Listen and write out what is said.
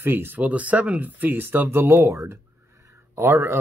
Feasts. Well, the seven feasts of the Lord are